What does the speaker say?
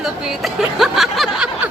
Lupit.